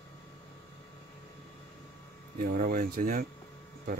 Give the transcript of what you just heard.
Y ahora voy a enseñar para